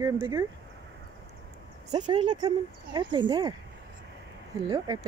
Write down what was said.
And bigger. Zafarella coming. Airplane there. Hello, airplane.